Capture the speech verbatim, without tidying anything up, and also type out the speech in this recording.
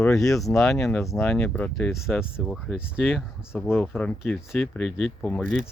Дорогі знані, незнані брати і сестри во Христі, особливо франківці, прийдіть, помоліться.